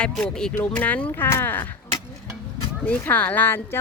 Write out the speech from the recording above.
ปลูกอีกหลุมนั้นค่ะ นี่ค่ะลานเจ้า